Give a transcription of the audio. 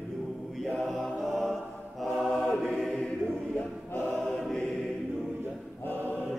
Halleluja, Halleluja, Halleluja.